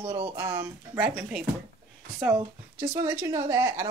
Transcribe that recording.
Little wrapping paper. So just want to let you know that I don't.